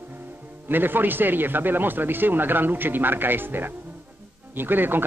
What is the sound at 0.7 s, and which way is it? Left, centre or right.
Speech, right.